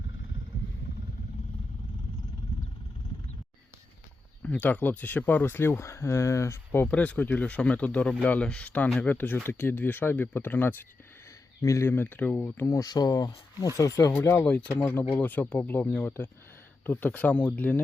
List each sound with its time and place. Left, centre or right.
4.4 s speech: left
6.7 s speech: left
11.6 s speech: left
11.9 s speech: left
12.7 s speech: left
13.7 s speech: left
14.4 s speech: left